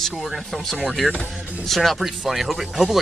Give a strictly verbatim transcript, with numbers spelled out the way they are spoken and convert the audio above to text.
School. We're gonna film some more here. It's turned out pretty funny. Hope it hope it.